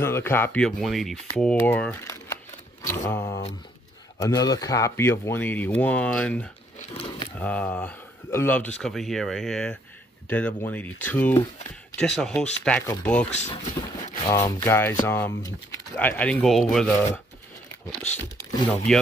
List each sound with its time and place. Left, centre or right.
0.0 s speech: centre
6.8 s a sound: left
7.3 s speech: centre
13.6 s a sound: left
14.3 s speech: centre
18.4 s speech: centre